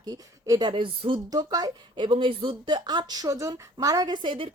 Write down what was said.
এটারে যুদ্ধ কয়। এবং এই যুদ্ধে 800 জন মারা গেছে। এদের।